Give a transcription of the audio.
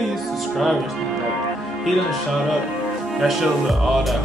Subscribers, like, he done shot up. That shows that all that.